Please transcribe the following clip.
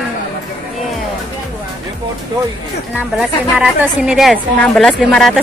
Iya. 16.500 ini, Des. 16.500.